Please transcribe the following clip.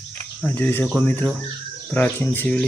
આ જોઈ શકો મિત્રો, પ્રાચીન શિવલિંગ.